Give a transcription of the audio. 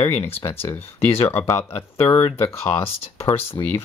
Very inexpensive. These are about a third the cost per sleeve.